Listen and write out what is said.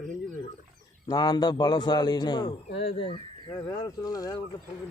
நான் தான் பலசாலின்னு. வேறு சொல்லுவாங்க, வேறு வீட்டில்.